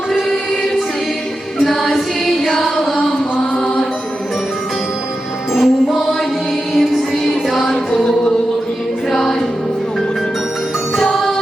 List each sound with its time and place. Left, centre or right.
1.5 s music: centre
5.5 s music: centre
7.6 s music: centre
9.1 s music: centre